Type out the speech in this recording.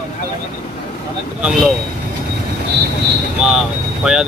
మా పై.